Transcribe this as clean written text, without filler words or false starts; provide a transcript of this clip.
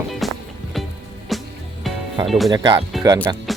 พาดูบรรยากาศเขื่อนกัน